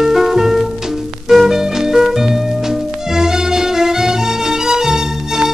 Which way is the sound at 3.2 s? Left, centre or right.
Centre.